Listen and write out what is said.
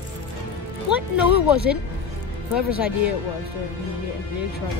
What? No, it wasn't. Whoever's idea it was, they're gonna get in big trouble.